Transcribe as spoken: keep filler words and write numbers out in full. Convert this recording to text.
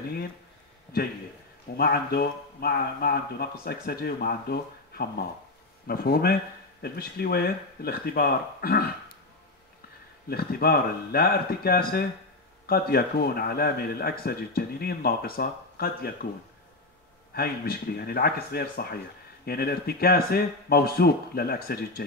الجنين جيد وما عنده ما ما عنده نقص أكسجة وما عنده حماض. مفهومة؟ المشكلة وين؟ الاختبار. الاختبار اللا ارتكاسي قد يكون علامة للأكسجة الجنينية الناقصة، قد يكون. هاي المشكلة، يعني العكس غير صحيح، يعني الارتكاسي موثوق للأكسجة الجنينية.